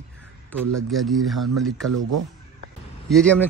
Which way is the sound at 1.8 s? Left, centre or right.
Right.